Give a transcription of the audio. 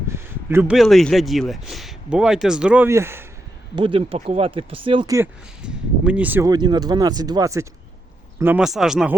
Любили і гляділи. Бувайте здорові, будемо пакувати посилки. Мені сьогодні на 12:20 на масаж на.